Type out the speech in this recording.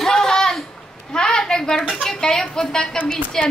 Ha, nag-barbecue kayo, punta kami dyan.